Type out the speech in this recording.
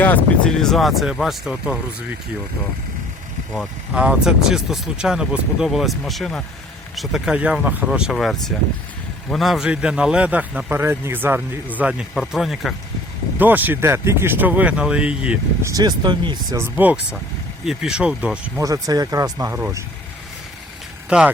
Спеціалізація, бачите, ото грузовики. Ото. От. А це чисто случайно, бо сподобалась машина, що така явно хороша версія. Вона вже йде на ледах, на передніх, задніх парктроніках. Дощ іде, тільки що вигнали її з чистого місця, з бокса. І пішов дощ. Може, це якраз на гроші. Так.